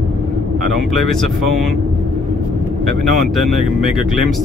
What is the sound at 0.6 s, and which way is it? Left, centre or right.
Speech, left.